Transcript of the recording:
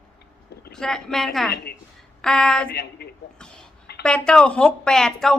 ใช่ แม่นค่ะ 89 68